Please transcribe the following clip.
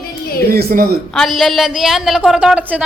ഗ്രീസിനത്. അല്ലല്ല, ഇത് ഞാൻ ഇന്നലെ കൊറേ തുടച്ചതാണ്.